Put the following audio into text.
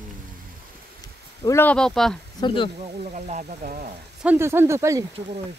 올라가 봐, 오빠. 선두. 누가 올라갈라 하다가 선두, 선두, 빨리. 이쪽으로.